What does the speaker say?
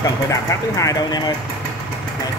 Cần phải đạp phát thứ hai đâu anh em ơi. Đây.